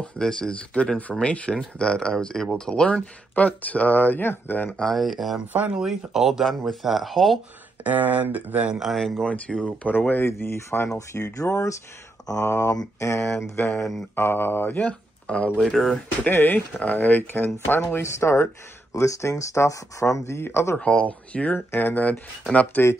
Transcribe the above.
This is good information that I was able to learn, but yeah, then I am finally all done with that haul, and then I am going to put away the final few drawers, and then yeah, later today I can finally start listing stuff from the other haul here, and then an update.